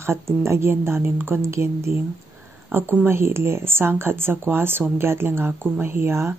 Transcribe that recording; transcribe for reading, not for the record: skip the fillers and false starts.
Khat in a gen dan in kon gen ding. A kum ahihleh 1985 kum ahi a.